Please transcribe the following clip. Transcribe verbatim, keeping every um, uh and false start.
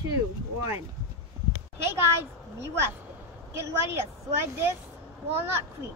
Two, one. Hey guys, me Weston, getting ready to sled this Walnut Creek.